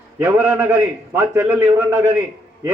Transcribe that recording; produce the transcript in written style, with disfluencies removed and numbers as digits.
ఎవరన్నా కానీ మా చెల్లెలు ఎవరన్నా కానీ.